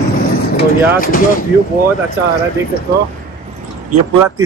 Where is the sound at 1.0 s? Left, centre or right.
Left.